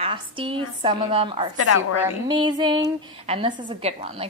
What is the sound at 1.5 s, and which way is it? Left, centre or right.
Speech, left.